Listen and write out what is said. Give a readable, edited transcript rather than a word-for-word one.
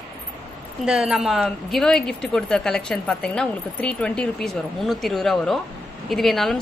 இந்த நம்ம give away gift கொடுத்த கலெக்ஷன் பார்த்தீங்கன்னா உங்களுக்கு 320 ருபீஸ் வரும், 320 ரூபா வரும். இது வேணாலும்.